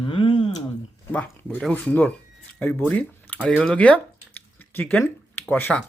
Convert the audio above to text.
বাহ, বড়িটা খুব সুন্দর। এই বড়ি আর এই হলো গিয়ে চিকেন কষা।